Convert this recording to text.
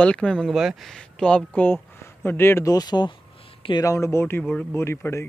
Bulk में मंगवाए तो आपको 150-200 के राउंड अबाउट ही बोरी पड़ेगी।